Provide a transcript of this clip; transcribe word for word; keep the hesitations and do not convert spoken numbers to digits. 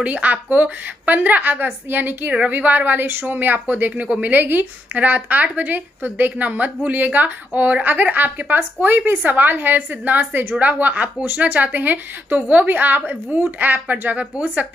आपको पंद्रह अगस्त यानी कि रविवार वाले शो में आपको देखने को मिलेगी रात आठ बजे, तो देखना मत भूलिएगा। और अगर आपके पास कोई भी सवाल है सिद्धनाथ से जुड़ा हुआ, आप पूछना चाहते हैं, तो वो भी आप वूट ऐप पर जाकर पूछ सकते।